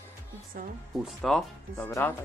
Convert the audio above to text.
I co? Pusto. Dobra.